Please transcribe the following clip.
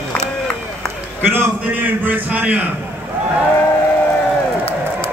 Good afternoon, Britannia.